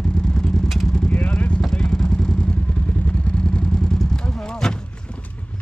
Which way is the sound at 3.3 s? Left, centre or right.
Left.